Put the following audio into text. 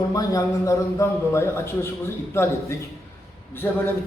Orman yangınlarından dolayı açılışımızı iptal ettik. Bize böyle bir